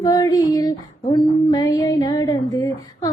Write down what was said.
வழியில் உண்மையை நடந்து.